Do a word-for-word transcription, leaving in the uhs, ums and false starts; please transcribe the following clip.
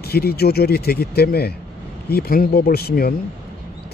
길이 조절이 되기 때문에 이 방법을 쓰면.